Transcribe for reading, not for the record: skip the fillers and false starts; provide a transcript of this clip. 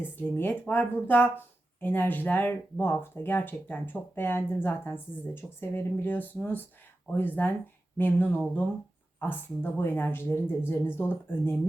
Teslimiyet var burada. Enerjiler bu hafta gerçekten çok beğendim. Zaten sizi de çok severim biliyorsunuz. O yüzden memnun oldum. Aslında bu enerjilerin de üzerinizde olup önemli.